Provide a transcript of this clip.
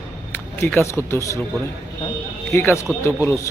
কি কাজ করতে হচ্ছিল উপরে? হ্যাঁ? কি কাজ করতে উপরে উঠছিল?